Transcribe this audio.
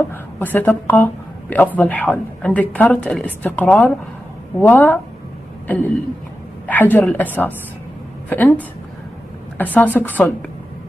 وستبقى بأفضل حال. عندك كارت الاستقرار وحجر الأساس، فأنت أساسك صلب.